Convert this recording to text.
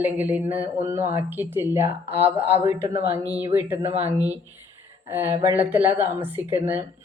അല്ലെങ്കിൽ ഇന്ന് ഒന്നും ആക്കിയിട്ടില്ല, ആ വീട്ടിൽ നിന്ന് വാങ്ങി ഈ വീട്ടിൽ നിന്ന് വാങ്ങി, വെള്ളത്തിലാണ് താമസിക്കുന്നത്.